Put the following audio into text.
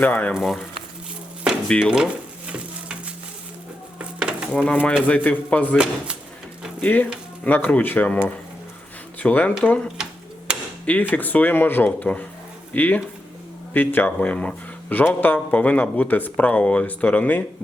Чіпляємо білу, вона має зайти в пази. І накручуємо цю ленту і фіксуємо жовту. І підтягуємо. Жовта повинна бути з правої сторони.